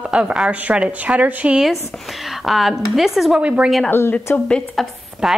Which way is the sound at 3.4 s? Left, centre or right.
Right.